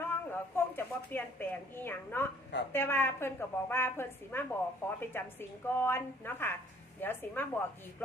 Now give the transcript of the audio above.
องคงจะบ่เปลี่ยนแปลงอีหยังเนาะ ครับ แต่ว่าเพิ่นก็บอกว่าเพิ่นสิมาบอก ขอไปจำศีลก่อนเนาะค่ะ เดี๋ยวสิมาบอกอีก